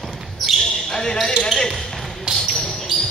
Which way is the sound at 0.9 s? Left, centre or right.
Centre.